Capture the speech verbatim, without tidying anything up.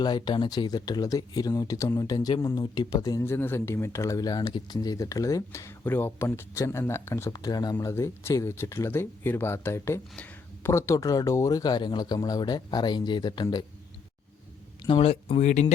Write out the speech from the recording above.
ആയിട്ടാണ് ചെയ്തിട്ടുള്ളത്. ഇരുന്നൂറ്റി തൊണ്ണൂറ്റഞ്ച് മുന്നൂറ്റി പതിനഞ്ച് എന്ന സെൻറ്റിമീറ്റർ അളവിലാണ് കിച്ചൺ ചെയ്തിട്ടുള്ളത്. ഒരു ഓപ്പൺ കിച്ചൺ എന്ന കൺസെപ്റ്റിലാണ് നമ്മളത് ചെയ്തു വെച്ചിട്ടുള്ളത്. ഈ ഒരു ഭാഗത്തായിട്ട് പുറത്തോട്ടുള്ള ഡോറ് കാര്യങ്ങളൊക്കെ നമ്മളവിടെ അറേഞ്ച് ചെയ്തിട്ടുണ്ട്. നമ്മൾ വീടിന്റെ.